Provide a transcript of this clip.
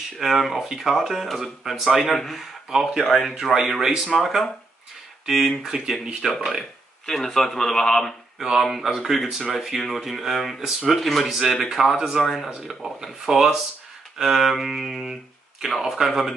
Auf die Karte, also beim Zeichnen, braucht ihr einen Dry Erase Marker. Den kriegt ihr nicht dabei. Den sollte man aber haben. Ja, also gibt es bei vielen Noten. Es wird immer dieselbe Karte sein, also ihr braucht einen Force. Genau, auf keinen Fall mit